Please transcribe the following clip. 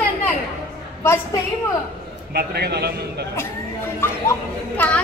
అన్నారు first time. Birthday కదా అలా ఉంటారు.